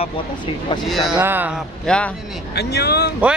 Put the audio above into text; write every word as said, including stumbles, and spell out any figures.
Nah, ya. Annyeong. Woi.